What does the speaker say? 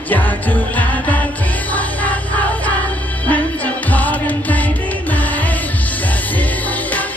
อยากดูแลแบบที่คนรักเขาทำมันจะพอกันไปได้ไหม แบบที่คนรัก